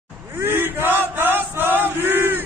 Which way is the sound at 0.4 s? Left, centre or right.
Right.